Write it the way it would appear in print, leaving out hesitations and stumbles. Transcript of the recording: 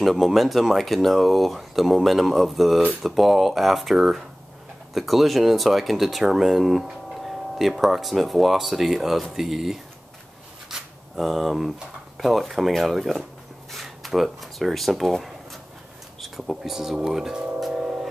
Of momentum, I can know the momentum of the ball after the collision, and so I can determine the approximate velocity of the pellet coming out of the gun. But it's very simple, just a couple pieces of wood.